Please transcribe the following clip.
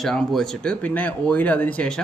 Shampoo വെച്ചിട്ട് പിന്നെ oil അതിന് ശേഷം.